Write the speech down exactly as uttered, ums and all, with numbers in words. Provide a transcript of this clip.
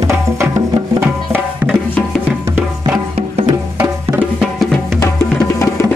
(no speech)